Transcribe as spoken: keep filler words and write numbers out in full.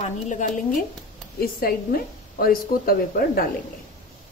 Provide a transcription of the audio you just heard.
पानी लगा लेंगे इस साइड में और इसको तवे पर डालेंगे।